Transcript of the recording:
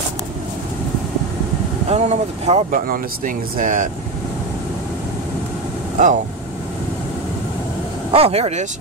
I don't know what the power button on this thing is at. Oh. Oh, here it is.